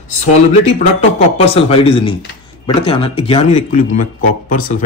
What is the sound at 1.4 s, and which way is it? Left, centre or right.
A man's voice, centre.